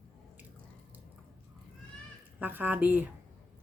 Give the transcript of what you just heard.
ราคาดี